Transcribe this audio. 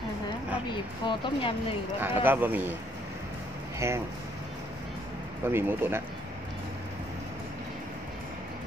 อ่าฮะบะหมี่โฟต้มยำหนึ่ง แล้วก็บะหมี่ แห้ง บะหมี่หมูตุ๋นอะ